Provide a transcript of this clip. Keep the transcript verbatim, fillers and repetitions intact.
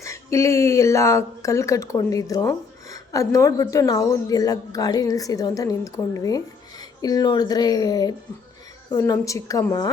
ಇಲ್ಲಿ ಎಲ್ಲ ಕಲ್ಲು ಕಟ್ಕೊಂಡಿದ್ರು. ಅದು ನೋಡಿಬಿಟ್ಟು ನಾವು ಎಲ್ಲ ಗಾಡಿ ನಿಲ್ಲಿಸಿದ್ರು ಅಂತ ನಿಂತ್ಕೊಂಡ್ವಿ. ಇಲ್ಲಿ ನೋಡಿದ್ರೆ ನಮ್ಮ ಚಿಕ್ಕಮ್ಮ.